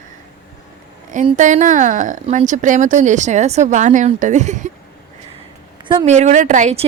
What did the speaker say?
ఎంతైనా మంచి ప్రేమతో చేసిన కదా, సో బాగానే ఉంటుంది. సో మీరు కూడా ట్రై.